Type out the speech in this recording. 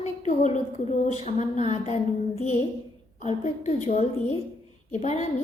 একটু হলুদ গুঁড়ো, সামান্য আদা, নুন দিয়ে অল্প একটু জল দিয়ে এবার আমি